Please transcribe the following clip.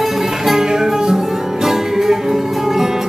Criança.